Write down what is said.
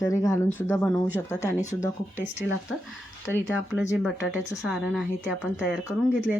तरी घालूनसुद्धा बनवू शकता, त्यानेसुद्धा खूप टेस्टी लागतं. तर इथे आपलं जे बटाट्याचं सारण आहे ते आपण तयार करून घेतले.